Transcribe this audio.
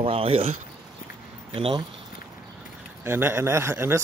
Around here, you know, and this.